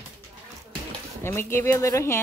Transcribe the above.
Let me give you a little hand.